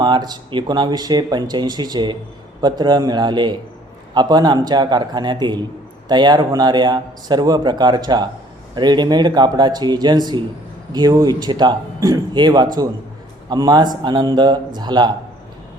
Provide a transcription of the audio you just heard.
मार्च 1985चे पत्र मिळाले. आपण आमच्या कारखान्यातील तयार होणाऱ्या सर्व प्रकारच्या रेडीमेड कापडाची एजन्सी घेऊ इच्छिता हे वाचून आम्हास आनंद झाला.